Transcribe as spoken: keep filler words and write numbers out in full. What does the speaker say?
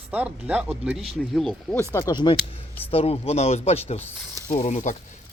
Старт для однорічних гілок. Ось також ми стару, вона ось, бачите, в сторону так.